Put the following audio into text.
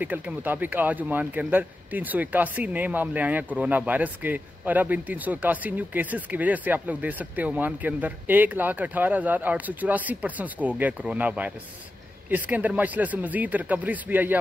Article के मुताबिक आज ओमान के अंदर 381 नए मामले आए हैं कोरोना वायरस के, और अब इन 381 न्यू केसेस की वजह से आप लोग देख सकते हैं ओमान के अंदर 1,18,884 पर्सन को हो गया कोरोना वायरस। इसके अंदर माशाल्लाह से मजीद रिकवरीज भी आई है।